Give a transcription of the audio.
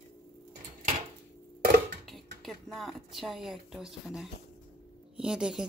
कि कितना अच्छा ये एग टोस्ट बना है। ये देखें।